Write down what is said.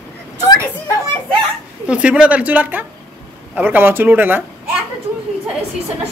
চুল ছিঁড়বো না তাহলে চুল আটকা, আবার কামা চুল ওঠে না। একটা চুল।